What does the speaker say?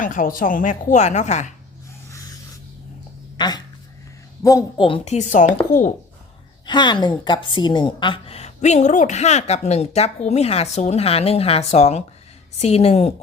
เขาช่องแม่ครัวเนาะค่ะ อ่ะ วงกลมที่สองคู่51กับ41อ่ะ วิ่งรูด5กับ1จับคู่มิหา0หา1หา2 41